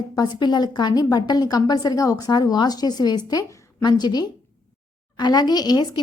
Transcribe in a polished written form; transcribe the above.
పసిపిల్లలకి కానీ బట్టల్ని కంపల్సరీగా ఒకసారి వాష్ చేసి వేస్తే మంచిది. అలాగే ఏ స్కిన్